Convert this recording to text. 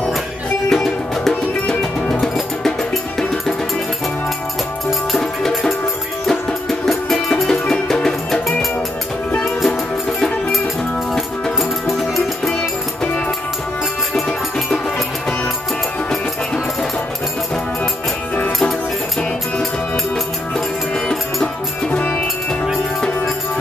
(no speech)